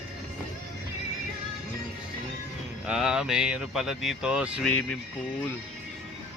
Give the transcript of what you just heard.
Ah, may ano pala dito, swimming pool.